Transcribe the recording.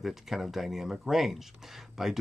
That kind of dynamic range. By